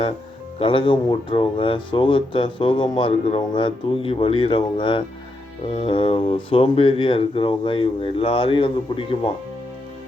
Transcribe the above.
கலகம் ஊட்டுறவங்க, சோகமாக இருக்கிறவங்க, தூங்கி வழியிறவங்க, சோம்பேறியாக இருக்கிறவங்க, இவங்க எல்லாரையும் வந்து பிடிக்குமா.